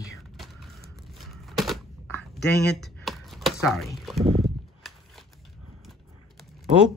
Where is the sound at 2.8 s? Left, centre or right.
Centre.